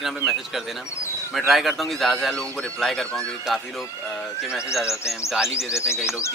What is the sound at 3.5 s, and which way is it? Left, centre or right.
Speech, centre.